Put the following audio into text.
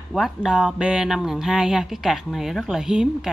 Quad B5200 ha. Cái card này rất là hiếm, card.